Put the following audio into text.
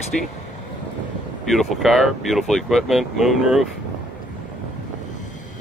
Beautiful car, beautiful equipment, moonroof.